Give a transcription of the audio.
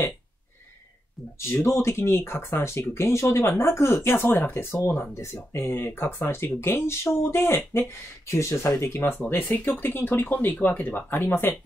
受動的に拡散していく現象ではなく、いや、そうじゃなくてそうなんですよ。拡散していく現象で、ね、吸収されていきますので、積極的に取り込んでいくわけではありません。